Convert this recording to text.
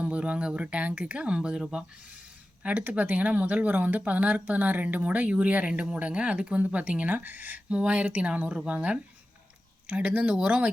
ரூபாங்க. ஒரு டேங்க்குக்கு 50 ரூபா. அடுத்து பார்த்திங்கன்னா முதல் உரம் வந்து 16க்கு 16 2 மூடை, யூரியா 2 மூடைங்க. அதுக்கு வந்து பார்த்திங்கன்னா 3400 ரூபாங்க. அடுத்து இந்த உரம்.